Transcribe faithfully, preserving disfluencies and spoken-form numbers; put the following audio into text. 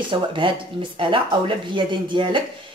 سواء بهذه المسألة أو لا باليدين ديالك.